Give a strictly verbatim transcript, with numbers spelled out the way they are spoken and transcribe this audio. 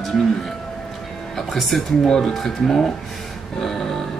Diminué. Après sept mois de traitement, euh,